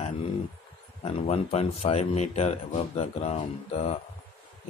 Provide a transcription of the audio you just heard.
And 1.5 meter above the ground. The